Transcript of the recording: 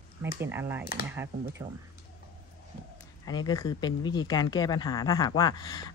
ไม่เป็นอะไรนะคะคุณผู้ชม อันนี้ก็คือเป็นวิธีการแก้ปัญหาถ้าหากว่า